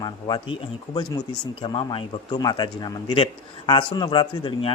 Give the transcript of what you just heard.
હોવાથી અહીં ખૂબ જ મોટી સંખ્યામાં માઈ ભક્તો માતાજીના મંદિરે આસો નવરાત્રી દરમિયાન.